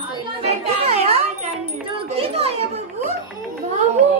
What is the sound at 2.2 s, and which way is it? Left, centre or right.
Children playing, centre.